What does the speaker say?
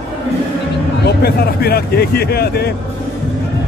옆에 사람이랑 얘기해야 돼.